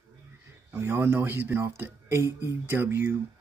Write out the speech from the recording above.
And we all know he's been off the AEW.